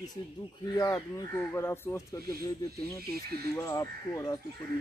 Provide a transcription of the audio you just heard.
किसी दुखिया आदमी को अगर आप स्वस्थ करके भेज देते हैं तो उसकी दुआ आपको और आपके परिवार।